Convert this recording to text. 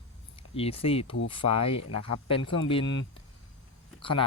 Easy to Fly นะครับ เป็นเครื่องบิน ขนาด